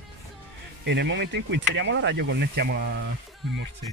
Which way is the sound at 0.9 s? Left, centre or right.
Right.